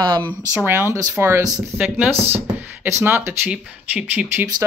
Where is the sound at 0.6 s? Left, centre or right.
Right.